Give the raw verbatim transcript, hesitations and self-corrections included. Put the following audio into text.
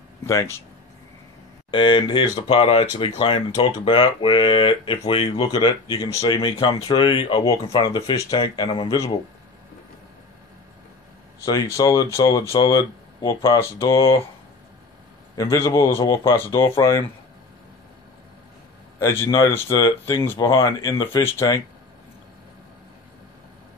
Thanks. And here's the part I actually claimed and talked about, where if we look at it, you can see me come through, I walk in front of the fish tank and I'm invisible. See, solid, solid, solid, walk past the door. Invisible as I walk past the door frame. As you notice the things behind in the fish tank.